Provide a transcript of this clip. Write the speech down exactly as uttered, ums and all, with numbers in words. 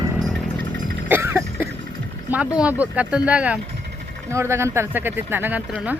ಮಬ್ಬು ಮಬ್ಬು ಕತ್ತಲ್ದಾಗ ನೋಡ್ದಾಗ ಅಂತ ಅನ್ಸಕತ್ತೈತಿ ನನಗಂತ್ರು.